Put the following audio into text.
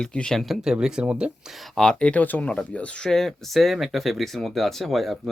Silky শ্যান্টেন ফেব্রিক্সের মধ্যে। আর এটা হচ্ছে অন্যটা, সেম একটা ফেব্রিক্সের মধ্যে আছে। হয়।